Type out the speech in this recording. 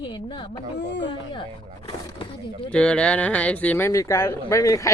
เห็นน่ะ มันอยู่ไกลอ่ะ เจอแล้วนะฮะ FC ไม่มีใคร